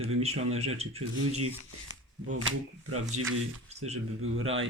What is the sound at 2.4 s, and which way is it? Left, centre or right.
Speech, right.